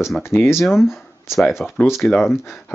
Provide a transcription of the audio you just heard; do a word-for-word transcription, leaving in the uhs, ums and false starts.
Das Magnesium, zweifach plus geladen,